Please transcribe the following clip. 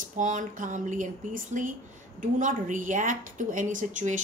Respond calmly and peacefully. Do not react to any situation.